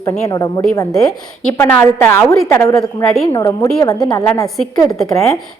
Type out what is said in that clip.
பண்ணி என்னோடய முடி வந்து இப்போ நான் அது அவுரி தடவுறதுக்கு முன்னாடி என்னோடய முடியை வந்து நல்லா நான் சிக்கு எடுத்துக்கிறேன்.